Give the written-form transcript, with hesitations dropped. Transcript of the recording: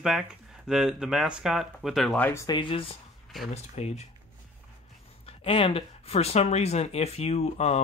Back, the mascot with their live stages. I missed a page. And for some reason, if you